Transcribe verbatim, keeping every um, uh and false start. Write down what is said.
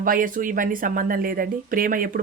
వయసు ఇవన్నీ సంబంధం లేదండి. ప్రేమ ఎప్పుడు.